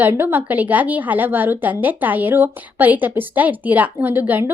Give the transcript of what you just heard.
ಗಂಡು ಮಕ್ಕಳಿಗಾಗಿ ಹಲವಾರು ತಂದೆ ತಾಯಿಯರು ಪರಿತಪಿಸ್ತಾ ಇರ್ತೀರಾ. ಒಂದು ಗಂಡು.